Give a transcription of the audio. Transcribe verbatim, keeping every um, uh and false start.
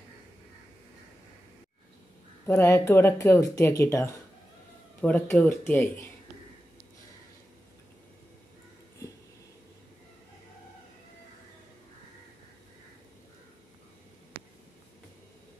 ഇപ്പോൾ റാക്ക് ഇവിടെയൊക്കെ വൃത്തിയാക്കിയിട്ടാ, ഇപ്പോൾ ഇവിടെയൊക്കെ വൃത്തിയായി.